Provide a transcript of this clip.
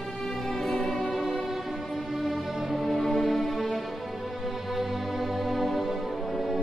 (no speech)